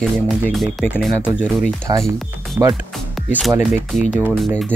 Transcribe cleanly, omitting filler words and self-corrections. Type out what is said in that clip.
के लिए मुझे एक बैकपैक लेना तो ज़रूरी था ही, बट इस वाले बैग की जो